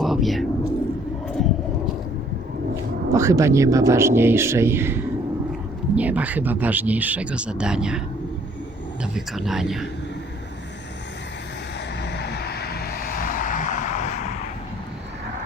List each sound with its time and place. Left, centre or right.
0.0 s a sound: centre
3.1 s a man's voice: centre
9.1 s speech: centre
12.0 s vehicle: left